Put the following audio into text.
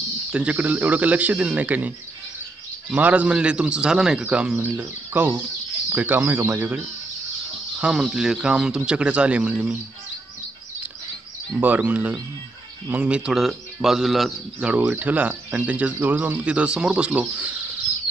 त्यांच्याकडे एवढं काही लक्ष दिलं नाही काही नाही. महाराज म्हणले, तुमचं झालं नाही का काम? म्हणलं, का हो, काही काम आहे का माझ्याकडे? हां म्हटले, काम तुमच्याकडेच आले म्हणले मी. बरं म्हणलं. मग मी थोडं बाजूला झाडू वगैरे ठेवला आणि त्यांच्याजवळ जाऊन तिथं समोर बसलो.